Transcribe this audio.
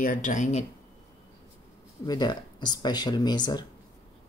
We are drying it with a special measure.